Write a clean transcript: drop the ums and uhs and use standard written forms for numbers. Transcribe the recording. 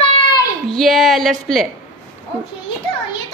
Yeah, let's play. Okay, ये तो।